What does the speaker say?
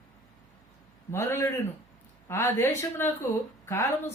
మరలుడును. ఆ దేశమునకు కాలము.